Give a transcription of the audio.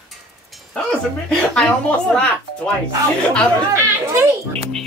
That was amazing. I almost laughed twice.